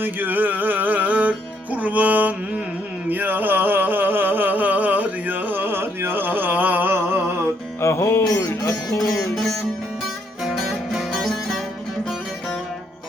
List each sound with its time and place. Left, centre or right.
0.0 s music: right
3.1 s a sound: right
7.8 s music: left
9.3 s music: centre
10.4 s music: centre
11.1 s music: centre